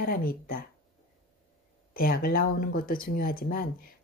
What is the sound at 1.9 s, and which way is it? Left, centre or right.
Speech, left.